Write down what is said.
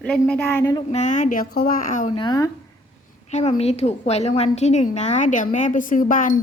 เล่นไม่ได้นะลูกนะ เดี๋ยวเขาว่าเอานะ ให้มามีถูกหวยรางวัลที่หนึ่งนะ เดี๋ยวแม่ไปซื้อบ้าน